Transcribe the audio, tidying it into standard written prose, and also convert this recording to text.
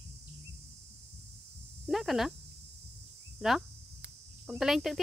ណាកូនណារកុំតលេងទឹក។